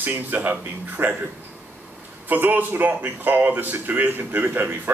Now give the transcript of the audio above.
Seems to have been treasured. For those who don't recall the situation to which I refer,